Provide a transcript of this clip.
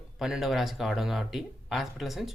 12వ రాశి కావడం కాబట్టి హాస్పిటల్స్.